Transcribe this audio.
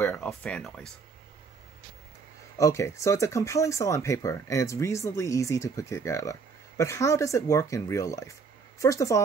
Of fan noise. Okay, so it's a compelling sell on paper, and it's reasonably easy to put together. But how does it work in real life? First of all,